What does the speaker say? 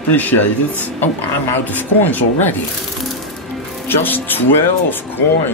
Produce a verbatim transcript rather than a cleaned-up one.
Appreciate it. Oh, I'm out of coins already. Just twelve coins.